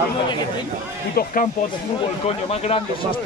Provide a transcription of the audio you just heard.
Putos campos de fútbol, coño, más grandes.